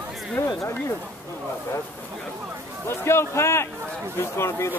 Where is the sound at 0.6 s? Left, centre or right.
Left.